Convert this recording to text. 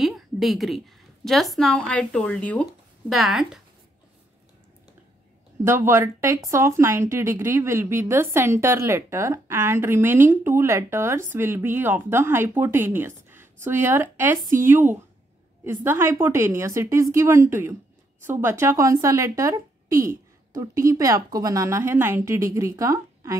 Degree. Just now I told you that the vertex of 90 degree will be the center letter and remaining two letters will be of the hypotenuse. So here SU is the hypotenuse, it is given to you. So बचा कौन सा letter? T. तो T पे आपको बनाना है 90 degree का।